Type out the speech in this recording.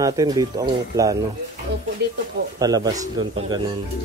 Natin dito ang plano. Opo, dito po. Palabas doon pag ganun.